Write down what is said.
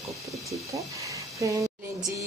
Okay, ठीक है friend जी।